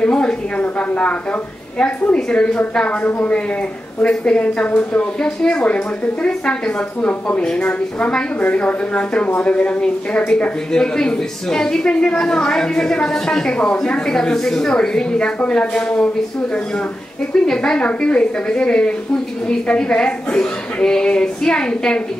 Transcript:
Molti che hanno parlato e alcuni se lo ricordavano come un'esperienza molto piacevole, molto interessante, qualcuno un po' meno, diceva ma io me lo ricordo in un altro modo veramente, capito? Dipendeva e quindi dipendeva, no, dipendeva da tante cose, anche da professori, quindi da come l'abbiamo vissuto ognuno. E quindi è bello anche questo, vedere punti di vista diversi, sia in tempi